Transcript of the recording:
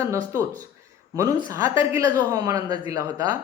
नसतोच. म्हणून 6 तारखेला जो हवामान अंदाज दिला होता.